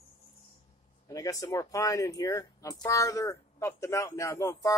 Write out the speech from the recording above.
And I got some more pine in here. I'm farther up the mountain now. I'm going far.